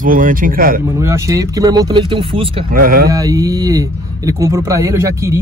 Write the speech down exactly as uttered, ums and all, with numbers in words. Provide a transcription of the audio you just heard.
Volante, hein, cara? Mano, eu achei, porque meu irmão também ele tem um Fusca. Uhum. E aí ele comprou pra ele, eu já queria.